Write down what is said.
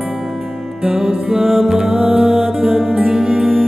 Kau selamatkan.